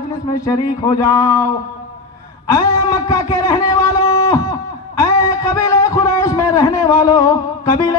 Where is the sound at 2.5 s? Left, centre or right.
Centre.